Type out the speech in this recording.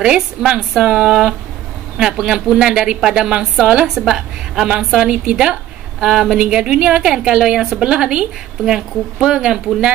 Mangsa. Pengampunan daripada mangsa lah, sebab mangsa ni tidak meninggal dunia kan. Kalau yang sebelah ni pengampunan.